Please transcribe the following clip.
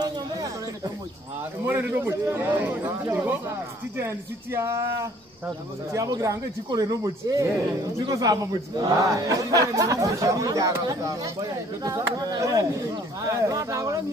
Morende nomochi. Igo chigenzi chia Bogirango chikorenda omochi. Chigosamba mochi.